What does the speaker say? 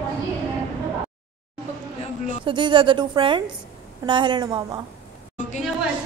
So these are the two friends, Manahil and Umama.